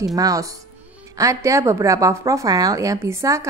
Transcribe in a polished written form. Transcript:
di mouse. Ada beberapa profil yang bisa